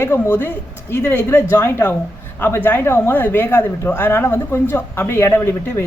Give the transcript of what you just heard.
வேகும் போது இதில் ஜாயிண்ட் ஆகும். அப்போ ஜாயிண்ட் ஆகும்போது அது வேகாது விட்டுரும். அதனால் வந்து கொஞ்சம் அப்படியே இடைவெளி விட்டு.